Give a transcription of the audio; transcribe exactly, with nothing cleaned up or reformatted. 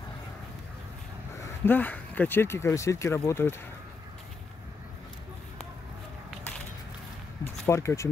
Да, качельки, карусельки работают. В парке очень